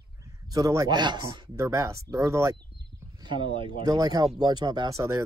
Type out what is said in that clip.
So they're like bass. They're bass. They're like kind of like how largemouth bass are there.